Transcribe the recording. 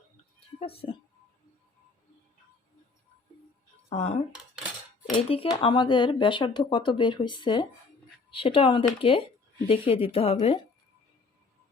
ঠিক আছে? আর এইদিকে আমাদের ব্যাসার্ধ কত বের হয়েছে সেটা আমাদেরকে দেখিয়ে দিতে হবে।